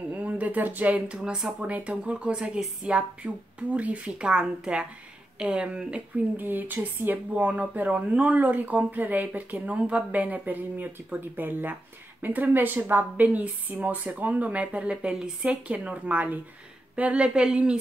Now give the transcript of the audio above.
Un detergente, una saponetta, un qualcosa che sia più purificante. E quindi, cioè, sì, è buono, però non lo ricomprerei perché non va bene per il mio tipo di pelle, mentre invece va benissimo secondo me per le pelli secche e normali. Per le pelli